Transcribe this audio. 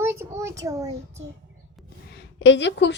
এই যে খুব।